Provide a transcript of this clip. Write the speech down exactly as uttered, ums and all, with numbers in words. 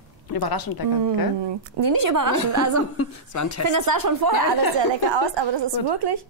Überraschend lecker, mm. gell? Nee, nicht überraschend. Also, Das war ein Test. Ich finde, das sah schon vorher alles sehr lecker aus, aber das ist wirklich